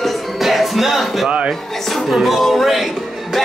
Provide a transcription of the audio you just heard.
That's nothing. Bye. Super Bowl ring.